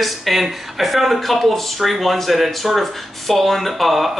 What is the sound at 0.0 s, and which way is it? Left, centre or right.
Speech, centre.